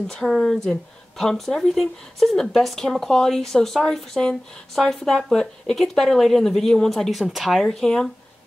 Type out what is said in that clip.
And turns and pumps and everything. This isn't the best camera quality, so sorry for that, but it gets better later in the video once I do some tire cam.